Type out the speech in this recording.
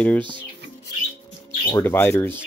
Or dividers.